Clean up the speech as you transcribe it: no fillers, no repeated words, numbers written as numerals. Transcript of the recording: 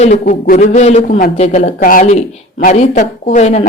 గురువేలుకు మధ్య గల ఖాళీ మరీ తక్కువైన.